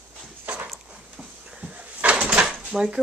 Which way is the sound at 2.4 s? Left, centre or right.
Centre.